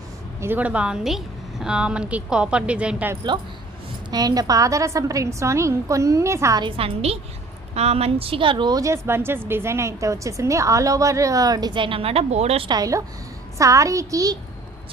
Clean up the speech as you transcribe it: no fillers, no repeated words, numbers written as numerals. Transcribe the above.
ఇది కూడా బాగుంది, మనకి కాపర్ డిజైన్ టైప్లో. అండ్ పాదరసం ప్రింట్స్లోని ఇంకొన్ని సారీస్ అండి. మంచిగా roses bunches design అయితే వచ్చేసింది. All over design అనమాట, బోర్డర్ స్టైల్. సారీకి.